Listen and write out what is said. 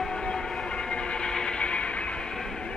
(no speech)